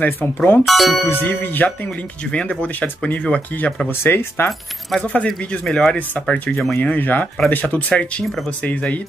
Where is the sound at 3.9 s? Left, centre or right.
Left.